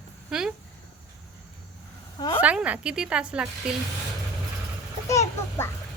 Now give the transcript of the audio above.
हं? सांग ना, किती तास लागतील? कुठे आहे पप्पा?